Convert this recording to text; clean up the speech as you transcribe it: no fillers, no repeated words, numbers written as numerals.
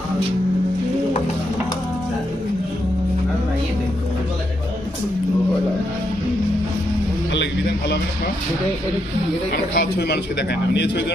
ভালো লাগে বিধান, ভালো হবে না খাওয়া? আমরা খাওয়ার ছবি মানুষকে দেখাই না, নিয়ে ছবি।